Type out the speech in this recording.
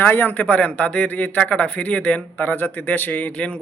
নাই আনতে পারেন, তাদের এই টাকাটা ফিরিয়ে দেন, তারা যাতে দেশে এই লেন।